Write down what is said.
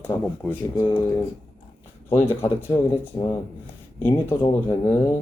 한번 보여주세요. 지금 저는 이제 가득 채우긴 했지만 2m 정도 되는.